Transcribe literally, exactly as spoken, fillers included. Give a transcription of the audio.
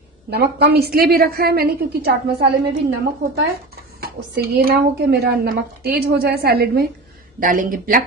नमक कम इसलिए भी रखा है मैंने क्योंकि चाट मसाले में भी नमक होता है, उससे ये ना हो कि मेरा नमक तेज हो जाए सैलेड में। डालेंगे ब्लैक।